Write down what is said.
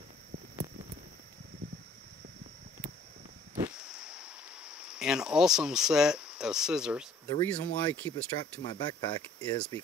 An awesome set of scissors. The reason why I keep it strapped to my backpack is because